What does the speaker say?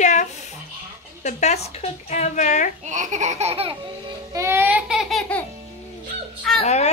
Chef, the best cook ever. All right.